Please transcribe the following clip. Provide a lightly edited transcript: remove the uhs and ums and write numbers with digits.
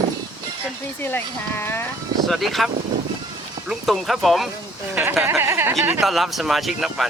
คุณพี่ชื่ออะไรคะ สวัสดีครับ ลุงตุ่มครับผม ยินดีต้อนรับสมาชิกนักปั่น